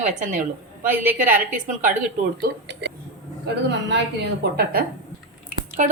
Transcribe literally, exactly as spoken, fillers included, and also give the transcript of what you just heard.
വെച്ചെന്നേ ഉള്ളൂ. അപ്പോൾ ഇതിലേക്ക് ഒരു അര ടീസ്പൂൺ കടുക് ഇട്ട് കൊടുത്തു. കടുക് നന്നായിട്ട് ഇനി ഒന്ന് പൊട്ടട്ടെ. കടുക്.